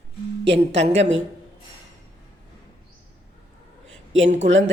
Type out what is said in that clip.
என் தங்கமே, என் குழந்தை.